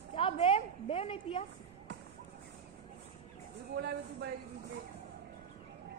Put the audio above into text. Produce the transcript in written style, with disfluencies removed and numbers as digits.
क्या बेव बेव नहीं पिया? ये बोला है तू बड़े के बीच में।